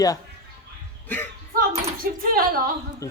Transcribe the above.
ย สอบ10เทื่อเหรอ